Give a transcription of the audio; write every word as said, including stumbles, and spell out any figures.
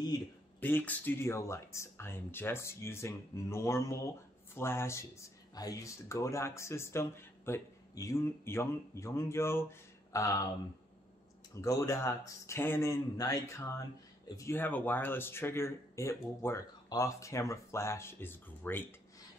Need big studio lights. I am just using normal flashes. I use the Godox system, but you, Young, Yongnuo, um, Godox, Canon, Nikon, if you have a wireless trigger, it will work. Off-camera flash is great.